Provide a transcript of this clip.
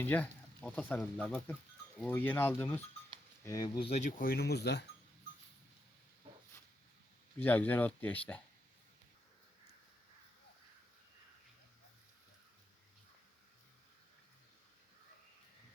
Ota sarıldılar bakın. O yeni aldığımız buzdacı koyunumuz da güzel güzel otluyor işte.